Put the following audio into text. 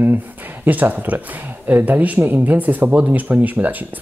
Jeszcze raz powtórzę. Daliśmy im więcej swobody niż powinniśmy dać.